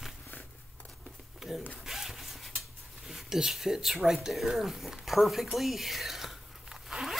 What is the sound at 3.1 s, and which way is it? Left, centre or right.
Speech, centre.